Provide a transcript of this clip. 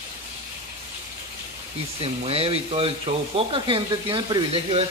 Y se mueve y todo el show. Poca gente tiene el privilegio.